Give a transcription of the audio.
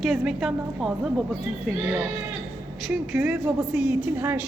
Gezmekten daha fazla babasını seviyor. Çünkü babası Yiğit'in her